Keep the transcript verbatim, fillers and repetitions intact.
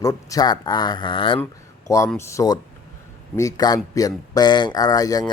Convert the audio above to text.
รสชาติอาหาร ความสด มีการเปลี่ยนแปลงอะไรยังไง